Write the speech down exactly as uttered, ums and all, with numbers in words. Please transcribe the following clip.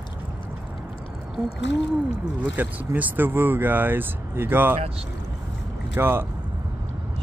Woohoo. Look at Mister Wu, guys. He got he got.